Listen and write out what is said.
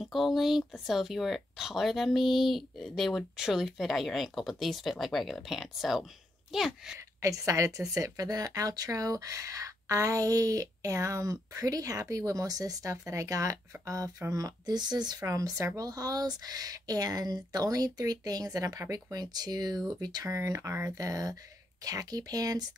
Ankle length, so if you were taller than me, they would truly fit at your ankle, but these fit like regular pants. So yeah, I decided to sit for the outro. I am pretty happy with most of the stuff that I got from, this is from several hauls, and the only three things that I'm probably going to return are the khaki pants.